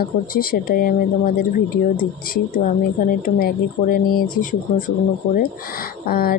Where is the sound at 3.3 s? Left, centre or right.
Left.